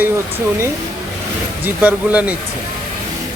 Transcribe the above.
এই হচ্ছে উনি জিপারগুলো নিচ্ছেন।